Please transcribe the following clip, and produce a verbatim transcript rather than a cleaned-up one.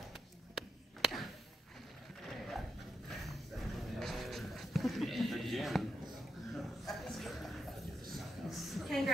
Again.